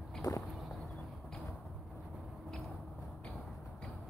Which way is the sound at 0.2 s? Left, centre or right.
Left.